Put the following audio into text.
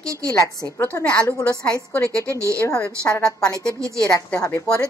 কি কি লাগছে? প্রথমে আলুগুলো সাইজ করে কেটে নিয়ে এভাবে সারা রাত পানিতে ভিজিয়ে রাখতে হবে। পরের